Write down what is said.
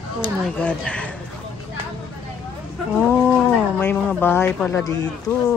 Oh my God. Oh, may mga bahay pala dito.